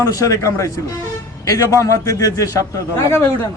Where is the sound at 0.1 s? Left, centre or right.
Left.